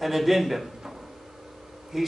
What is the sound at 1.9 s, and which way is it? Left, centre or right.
Bee, centre.